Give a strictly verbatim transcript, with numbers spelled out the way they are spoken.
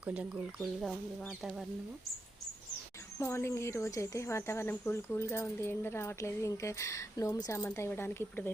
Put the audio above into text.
కొంచెం కూల్ కూల్గా ఉంది వాతావరణము. మార్నింగ్ ఈ రోజు అయితే వాతావరణం కూల్ కూల్గా ఉంది, ఎండ రావట్లేదు. ఇంకా నోము సామాన్ ఇవ్వడానికి ఇప్పుడు.